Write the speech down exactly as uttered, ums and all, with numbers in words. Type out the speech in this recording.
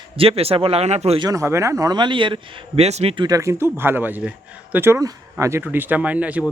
যে প্রেসার বল লাগানোর প্রয়োজন হবে না। নর্মালি এর বেস, মিড, টুইটার কিন্তু ভালো বাজবে। তো চলুন, আজ একটু ডিস্টার্ব মাইন্ড আছি।